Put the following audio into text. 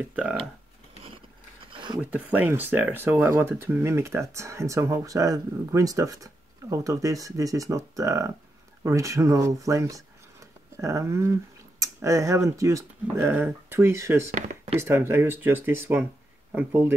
With the flames there. So I wanted to mimic that in somehow. So I greenstuffed out of this. This is not original flames. I haven't used tweezers this time. I used just this one and pulled